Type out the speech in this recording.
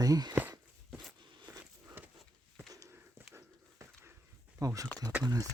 आहे. पाहू शकतो आपण.